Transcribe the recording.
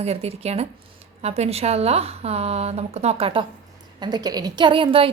കരുതിയിരിക്കുകയാണ്. അപ്പോൾ ഇൻഷാ അല്ലാ നമുക്ക് നോക്കാം കേട്ടോ. എന്തൊക്കെയാണ് എനിക്കറിയാം എന്താ.